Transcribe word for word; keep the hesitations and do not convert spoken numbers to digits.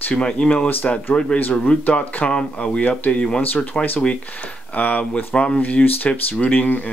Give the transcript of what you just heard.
To my email list at droid razr root dot com. Uh, we update you once or twice a week uh, with ROM reviews, tips, rooting,